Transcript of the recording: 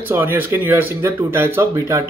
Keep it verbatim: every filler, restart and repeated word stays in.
So on your screen you are seeing the two types of beta.